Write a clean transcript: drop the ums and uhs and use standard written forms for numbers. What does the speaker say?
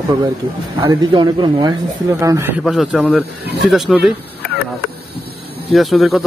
হবে আর কি। আর এদিকে অনেকগুলো নয়েজ ছিল, কারণ এপাশে হচ্ছে আমাদের তিতাস নদী। আর তিতাস নদীর কথা।